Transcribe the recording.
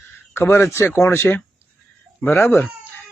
ખબર જ છે કોણ છે, બરાબર?